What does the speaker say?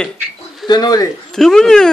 Tenule. Temune.